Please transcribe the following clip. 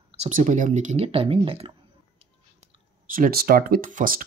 सबसे पहले हम लिखेंगे timing diagram. So let's start with first.